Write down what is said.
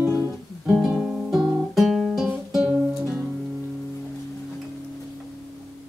(no speech)